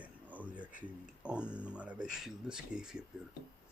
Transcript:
Olacak şey değil. 10 numara 5 yıldız keyif yapıyorum.